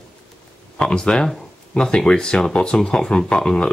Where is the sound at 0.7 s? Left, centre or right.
Centre.